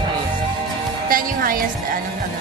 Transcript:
Highest. 10 yung highest, anong